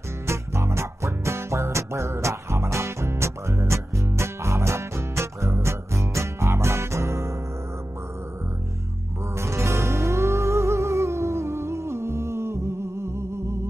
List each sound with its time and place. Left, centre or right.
0.3 s music: right
9.4 s music: right